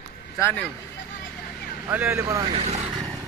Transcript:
जाने हो। अहिले अहिले बनाउने।